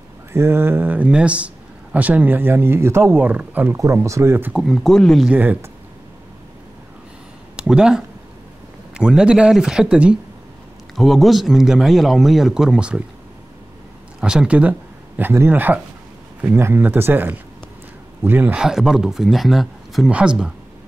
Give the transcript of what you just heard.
الناس عشان يعني يطور الكره المصرية من كل الجهات. والنادي الأهلي في الحتة دي هو جزء من الجمعية العمومية للكرة المصرية. عشان كده إحنا لينا الحق في ان إحنا نتساءل، ولينا الحق برضه في ان إحنا في المحاسبة.